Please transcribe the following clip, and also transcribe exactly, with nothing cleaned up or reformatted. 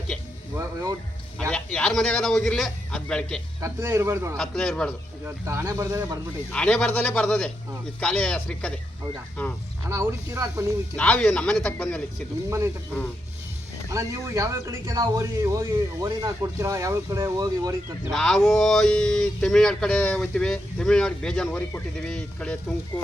ಯಾರ ಮನೆಗಾರ ಹೋಗಿರ್ಲಿ, ಅದು ಬೆಳಕೆ. ಕತ್ತಲೆ ಇರಬಾರ್ದು ಅಣ್ಣ. ಕತ್ಲೆ ಇರಬಾರ್ದು. ಇವತ್ತು ಹಣೆ ಬರ್ದದೆ ಬರ್ದ್ಬಿಟ್ಟೈತೆ. ಹಣೆ ಬರ್ದಲ್ಲೇ ಬರ್ದದೆ, ಇದು ಖಾಲಿ ಹೆಸ್ರಿಕ್ಕದೆ. ಹೌದಾ? ಹಾಂ. ಅಣ್ಣ, ಅವ್ರಿಗೆ ಇಕ್ತೀರಾ ಅಥವಾ ನೀವು ಇಕ್ತೀರಾ? ನಾವು ನಮ್ಮನೆ ತಕ್ಕ ಬಂದ್ಮೇಲೆ ಇಕ್ಸಿದ್ದು. ನಿಮ್ಮನೆ ತಕ್ಕ. ಅಣ್ಣ, ನೀವು ಯಾವ್ಯಾವ ಕಡೆಗೆಲ್ಲ ಹೋರಿ ಹೋಗಿ ಹೋರಿನ ಕೊಡ್ತೀರಾ? ಯಾವ್ಯಾವ ಕಡೆ ಹೋಗಿ ಹೋರಿ ತರ್ತೀರಾ? ನಾವು ಈ ತಮಿಳ್ನಾಡು ಕಡೆ ಹೋಗ್ತೀವಿ. ತಮಿಳ್ನಾಡು ಬೇಜಾನ್ ಹೋರಿ ಕೊಟ್ಟಿದ್ದೀವಿ. ಈ ಕಡೆ ತುಮಕೂರು.